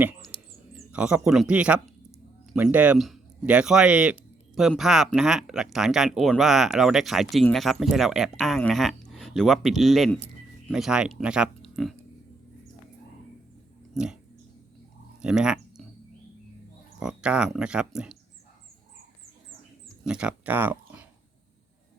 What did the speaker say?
ขอขอบคุณหลวงพี่ครับ เหมือนเดิม เดี๋ยวค่อยเพิ่มภาพนะฮะหลักฐานการโอนว่าเราได้ขายจริงนะครับ ไม่ใช่เราแอบอ้างนะฮะหรือว่าปิดเล่นไม่ใช่นะครับ นี่ เห็นไหมฮะ พอ9นะครับ นะครับ9